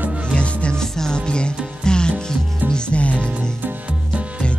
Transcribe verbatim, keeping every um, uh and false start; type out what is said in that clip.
Jestem sobie taki mizerny.